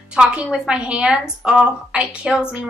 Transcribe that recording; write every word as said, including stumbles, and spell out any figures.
Talking with my hands, oh, it kills me.